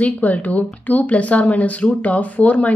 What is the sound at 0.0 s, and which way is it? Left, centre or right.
Speech, left.